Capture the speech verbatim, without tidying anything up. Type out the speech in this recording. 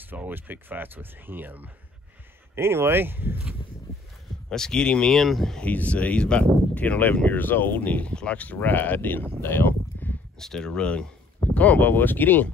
Always pick fights with him. Anyway, let's get him in. He's uh, he's about ten or eleven years old, and he likes to ride in now instead of run. Come on, Bubba, let's get in.